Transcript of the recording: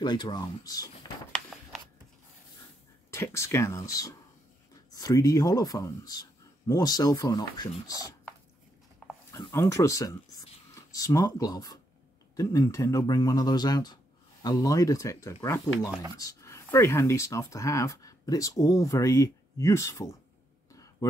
Calculator arms, tech scanners, 3D holophones, more cell phone options, an ultrasynth, smart glove. Didn't Nintendo bring one of those out? A lie detector, grapple lines. Very handy stuff to have, but it's all very useful.